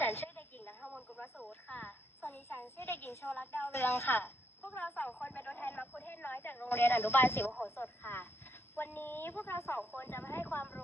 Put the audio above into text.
ฉันชื่อเด็กหญิงณัฐมนต์กุลวสุค่ะ ส่วนดิฉันชื่อเด็กหญิงโชลักษณ์ดาวเรืองค่ะ พวกเราสองคนเป็นตัวแทนมัคคุเทศก์น้อยจากโรงเรียนอนุบาลศรีมโหสถค่ะ วันนี้พวกเราสองคนจะมาให้ความรู้